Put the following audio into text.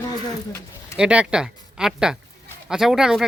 এটা একটা, আটটা। আচ্ছা, উঠান উঠান।